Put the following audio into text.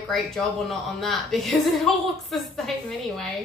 Great job or not on that because it all looks the same anyway.